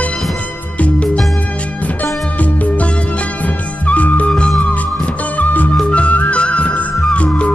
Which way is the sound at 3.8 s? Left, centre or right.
Left.